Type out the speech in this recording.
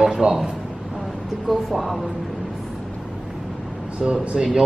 Was wrong. To go for our dreams. So in your